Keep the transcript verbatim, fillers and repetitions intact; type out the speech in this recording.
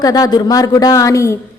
కదా దుర్మార్గుడా అని.